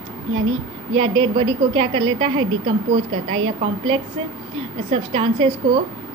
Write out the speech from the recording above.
यानी या dead body को क्या कर लेता है, डिकम्पोज करता है, या कॉम्प्लेक्स सब्सटेंसेस को।